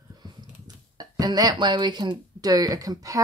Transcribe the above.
And that way we can do a comparison.